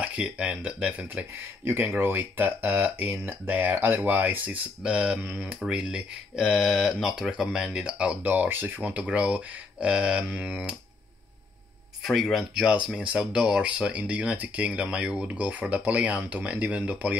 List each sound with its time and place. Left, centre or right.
0.0 s speech: centre
12.0 s speech: centre
12.7 s speech: centre